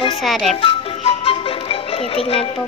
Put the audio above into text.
Sa ref. Titignan po.